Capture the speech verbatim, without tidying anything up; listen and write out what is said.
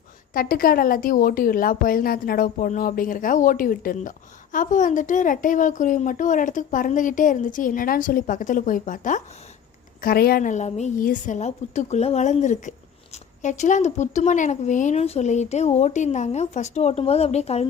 தட்டுக்காடு எல்லாத்தையும் ஓட்டி விடலாம், புயல் நாற்று நடவு போடணும் அப்படிங்கிறக்காக ஓட்டி விட்டுருந்தோம். அப்போ வந்துட்டு ரெட்டை வால் குருவி மட்டும் ஒரு இடத்துக்கு பறந்துக்கிட்டே இருந்துச்சு. என்னடான்னு சொல்லி பக்கத்தில் போய் பார்த்தா கரையான் எல்லாமே ஈசலாக புத்துக்குள்ளே வளர்ந்துருக்கு. ஆக்சுவலாக அந்த புத்து மண் எனக்கு வேணும்னு சொல்லிட்டு ஓட்டியிருந்தாங்க. ஃபஸ்ட்டு ஓட்டும்போது அப்படியே கழ.